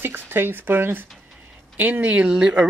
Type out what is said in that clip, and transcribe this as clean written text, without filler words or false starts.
6 teaspoons. In the